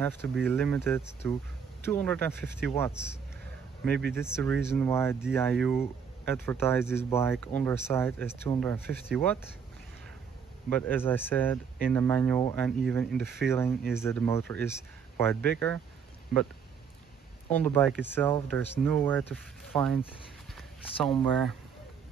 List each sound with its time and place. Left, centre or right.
0.0 s speech: centre
10.7 s speech: centre
17.5 s speech: centre
20.5 s a sound: centre
21.2 s speech: centre